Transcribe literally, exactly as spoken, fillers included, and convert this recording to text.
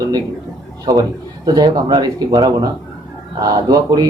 জন্য কিন্তু সবারই। তো যাই হোক, আমরা আর স্কিপ বাড়াবো না। দোয়া করি।